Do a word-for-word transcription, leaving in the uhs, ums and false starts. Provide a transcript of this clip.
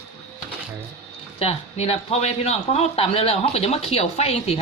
จ้ะนี่แหละพ่อแม่พี่น้องพอเฮาตำแล้วแล้วเฮาก็จะมาเคี่ยวไฟจังซี่ค่ะ